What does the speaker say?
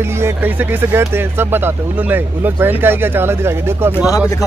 लिए कैसे कैसे गए थे सब बताते हैं। उन लोग नहीं, उन लोग पहन के आएंगे अचानक दिखाएंगे, देखो मेरा।